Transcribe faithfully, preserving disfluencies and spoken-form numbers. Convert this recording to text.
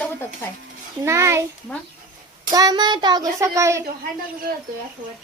होतं काय? नाही. मग? काय माहित अगं, सकाळी. तो हांडाच गळतोय असं वाटतं.